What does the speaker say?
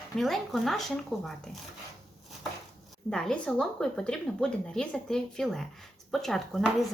Міленько нашинкувати. Далі соломкою потрібно буде нарізати філе. Спочатку нарізаємо.